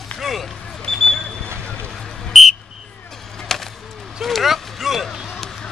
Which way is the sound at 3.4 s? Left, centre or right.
Centre.